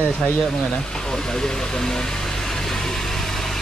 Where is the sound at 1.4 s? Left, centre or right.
Centre.